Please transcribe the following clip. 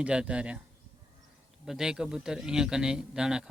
જતા રહ્યા. બધા કબૂતર અહીંયા કને દાણા.